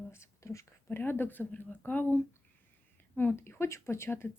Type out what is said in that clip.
Себе трошки в порядок, заварила каву. От, і хочу почати.